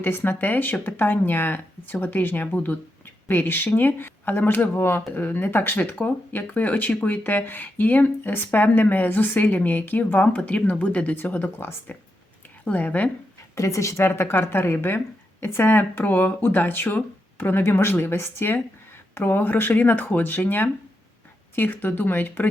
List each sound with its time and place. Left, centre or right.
0.0 s speech: left
13.6 s speech: left